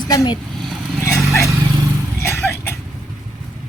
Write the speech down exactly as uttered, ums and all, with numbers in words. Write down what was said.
Damit.